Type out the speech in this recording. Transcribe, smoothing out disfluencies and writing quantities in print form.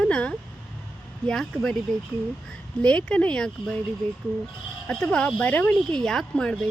ಯಾಕೆ ಬರಿಬೇಕು, ಲೇಖನ ಯಾಕೆ ಬರಿಬೇಕು ಅಥವಾ ಬರವಣಿಗೆ ಯಾಕೆ ಮಾಡಬೇಕು?